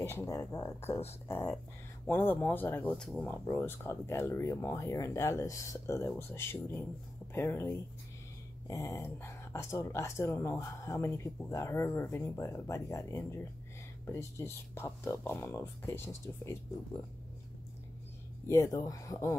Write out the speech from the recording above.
That I got, because at one of the malls that I go to with my bro is called the Galleria Mall here in Dallas. There was a shooting apparently, and I still don't know how many people got hurt or if anybody got injured, but it's just popped up on my notifications through Facebook. But yeah, though,